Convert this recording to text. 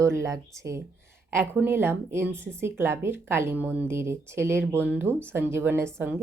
লাগছে। এখন এলাম এনসিসি ক্লাবের কালী মন্দিরে, ছেলের বন্ধু সঞ্জীবনের সঙ্গে।